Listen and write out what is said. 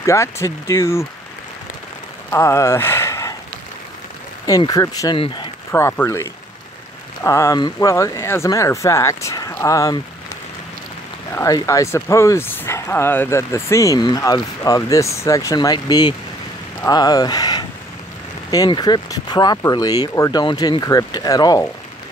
Got to do encryption properly. Well, as a matter of fact, I suppose that the theme of this section might be encrypt properly or don't encrypt at all.